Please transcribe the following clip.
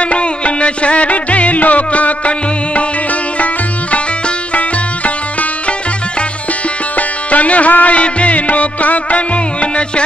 इन शहर दे लोकां कनूं, तन्हाई दे लोकां कनूं, इन।